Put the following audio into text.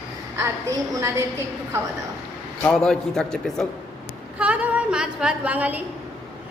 আর দিন ওনাদেরকে একটু খাওয়া দাওয়া। খাওয়া দাওয়ায় কী থাকছে স্পেশাল? খাওয়া দাওয়ায় মাছ ভাত বাঙালি।